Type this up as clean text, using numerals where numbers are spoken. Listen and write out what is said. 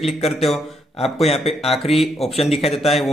Click करते हो आपको यहाँ पे आखिरी ऑप्शन दिखाई देता है, वो।